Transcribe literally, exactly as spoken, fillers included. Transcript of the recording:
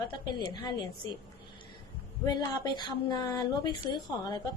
ก็จะเป็นเหรียญห้าเหรียญสิบ เวลาไปทำงานหรือว่าไปซื้อของอะไรก็